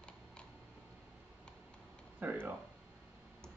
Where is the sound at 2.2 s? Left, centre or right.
Right.